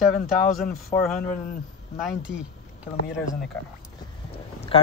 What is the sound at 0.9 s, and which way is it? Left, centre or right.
Speech, centre.